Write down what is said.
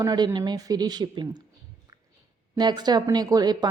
99 free shipping. Next اپنے کول ایہہ۔